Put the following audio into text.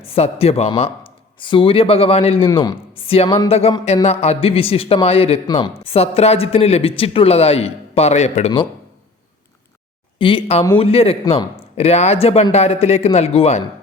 സത്യഭാമ. സൂര്യഭഗവാനിൽ നിന്നും സ്യമന്തകം എന്ന അതിവിശിഷ്ടമായ രത്നം സത്രാജിത്തിന് ലഭിച്ചിട്ടുള്ളതായി പറയപ്പെടുന്നു. ഈ അമൂല്യ രത്നം രാജഭണ്ഡാരത്തിലേക്ക് നൽകുവാൻ